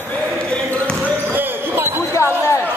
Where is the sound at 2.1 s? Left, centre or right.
Left.